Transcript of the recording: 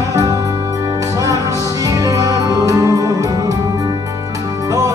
잠시라도.